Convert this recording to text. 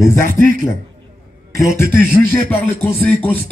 Les articles qui ont été jugés par le Conseil constitutionnel.